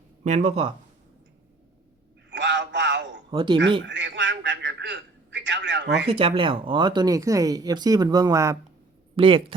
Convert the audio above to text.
แม่นบ่พ่อ บ่เอา บ่เอา โอ้ ติมี เลขมานำกันก็คือจับแล้ว อ๋อ คือจับแล้ว อ๋อ ตัวนี้คือให้เอฟซีเพิ่นเบิ่งว่าเลข